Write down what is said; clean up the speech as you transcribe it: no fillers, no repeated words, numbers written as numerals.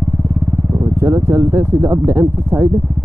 तो चलो चलते हैं सीधा अब डैम की साइड।